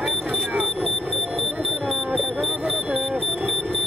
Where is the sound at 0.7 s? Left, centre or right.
Centre.